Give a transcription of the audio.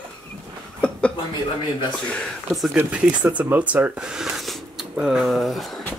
Let me investigate. That's a good piece. That's a Mozart.